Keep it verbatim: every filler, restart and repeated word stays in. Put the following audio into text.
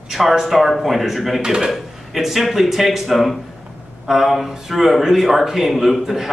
Char star pointers you're going to give it. It simply takes them um, through a really arcane loop that